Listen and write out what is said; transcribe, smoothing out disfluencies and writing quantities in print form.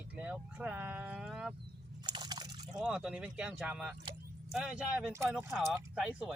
อีกแล้วครับ โอ้ตัวนี้เป็นแก้มช้ำอะ เอ้ยไม่ใช่เป็นต้อยนกเขาอะไซส์สวย